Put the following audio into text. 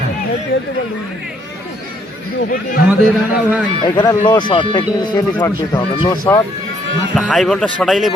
আমাদের রানা ভাই। এখানে লো shot, technically shot দিতে হবে, লো শট, হাই বলটা শটাইলে।